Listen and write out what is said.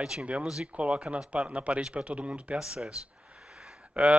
Lighting Demos e coloca na parede para todo mundo ter acesso.